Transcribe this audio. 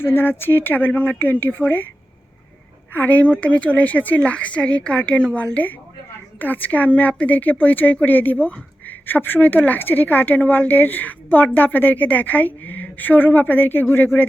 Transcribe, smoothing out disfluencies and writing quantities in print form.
জানাচ্ছি ট্রাভেল বাংলা 24-এ। আর এই মুহূর্তে আমি চলে এসেছি লাক্সারি কার্টেন ওয়ার্ল্ডে। তো আজকে আমি আপনাদেরকে পরিচয় করিয়ে দিব। সবসময় তো লাক্সারি কার্টেন ওয়ার্ল্ডের পর্দা আপনাদেরকে দেখাই, শোরুম আপনাদেরকে ঘুরে ঘুরে।